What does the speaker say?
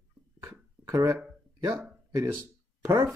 Correct. Yeah, it is perfect.